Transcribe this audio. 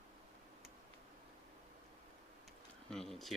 นี่